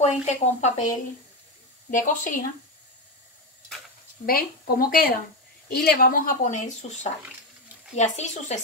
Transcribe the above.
Fuente con papel de cocina. ¿Ven cómo quedan? Y le vamos a poner su sal. Y así sucesivamente.